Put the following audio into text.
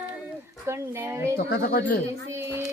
కొండ.